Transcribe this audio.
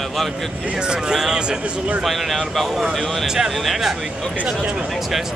A lot of good people coming around and finding out about what we're doing, and actually, okay, sounds good. Thanks, guys.